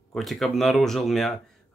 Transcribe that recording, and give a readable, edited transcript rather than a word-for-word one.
Котик обнаружил меня.